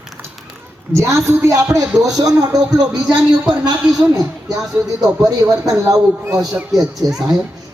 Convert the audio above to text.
જ્યાં સુધી આપણે દોષોનો ટોપલો બીજાની ઉપર નાખીશું ને, ત્યાં સુધી તો પરિવર્તન લાવવું અશક્ય જ છે સાહેબ.